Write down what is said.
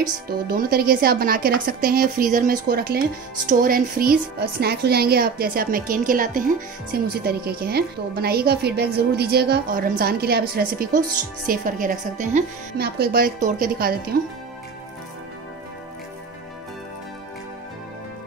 तो दोनों तरीके से आप बना के रख सकते हैं। फ्रीज़र में इसको रख लें, store and freeze, snacks हो जाएंगे। आप जैसे आप मैकेन के लाते हैं सेम उसी तरीके के हैं। तो बनाइएगा, फीडबैक ज़रूर दीजिएगा और रमज़ान के लिए आप इस रेसिपी को सेव करके रख सकते हैं। मैं आपको एक बार एक तोड़ के दिखा देती हूँ।